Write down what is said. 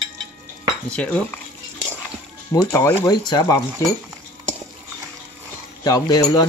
Mình sẽ ướp muối tỏi với sả bằm trước, trộn đều lên.